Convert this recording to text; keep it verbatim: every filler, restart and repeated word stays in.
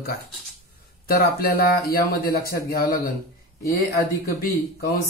काय? तर आपल्याला यामध्ये लक्षात घ्यावं लागेल, ए अधिक बी कंस.